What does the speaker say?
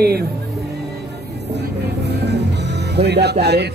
Cleaned up that.